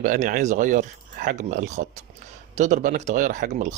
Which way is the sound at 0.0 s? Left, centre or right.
Right.